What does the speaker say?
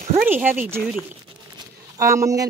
Pretty heavy duty. I'm going to